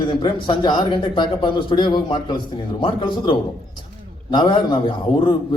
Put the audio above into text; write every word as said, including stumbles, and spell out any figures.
ಪ್ರೇಮ್, ಸಂಜೆ ಆರು ಗಂಟೆಗೆ ಪ್ಯಾಕಪ್ ಆದ್ಮೇಲೆ ಸ್ಟುಡಿಯೋಗೆ ಹೋಗಿ ಮಾಡಿ ಕಳಿಸ್ತೀನಿ ಅಂದ್ರು. ಮಾಡಿ ಕಳಿಸಿದ್ರು ಅವರು. ನಾವ್ಯಾರು? ನಾವು ಅವರು.